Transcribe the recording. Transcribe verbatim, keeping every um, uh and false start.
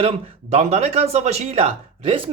Dandanakan Savaşı'yla resmen